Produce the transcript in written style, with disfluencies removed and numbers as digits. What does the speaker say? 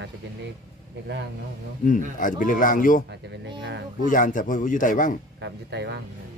อาจจะเป็นเลขล่างเนาะเนาะ อาจจะเป็นเลขล่างอยู่ อาจจะเป็นเลขล่าง ปู่ย้านแต่เพราะอยู่ใต้วัง ครับ อยู่ใต้วังครับ